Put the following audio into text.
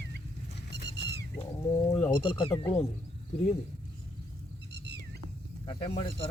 అమ్మో, ఇది అవతల కట్టకు కూడా ఉంది, తిరిగింది. కట్టెంబడి.